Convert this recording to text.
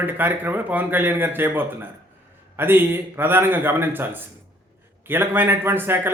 కార్యక్రమం పవన్ కళ్యాణ్ గారు చేయబోతున్నారు. అది ప్రధానంగా గమనించాల్సింది. కీలకమైనటువంటి శాఖలు.